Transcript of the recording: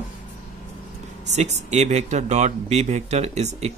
6 a vector dot b vector is.